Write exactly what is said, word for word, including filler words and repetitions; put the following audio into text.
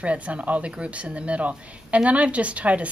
Threads on all the groups in the middle. And then I've just tied a